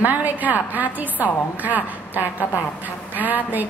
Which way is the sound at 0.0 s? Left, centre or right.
Right.